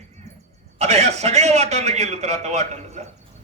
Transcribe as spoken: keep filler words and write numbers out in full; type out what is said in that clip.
आता ह्या सगळ्या वाटानं गेलं तर आता वाटानं जा.